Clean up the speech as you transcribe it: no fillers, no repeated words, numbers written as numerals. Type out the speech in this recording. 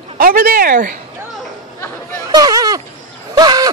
Over there.